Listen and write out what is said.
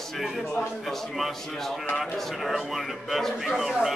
City. This is my sister. I consider her one of the best female